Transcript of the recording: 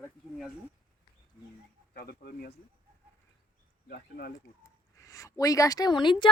কিছু নিয়ে আসবো, চাদর ফাদর নিয়ে আসলে গাছটা না হলে। ওই গাছটায় অনেক।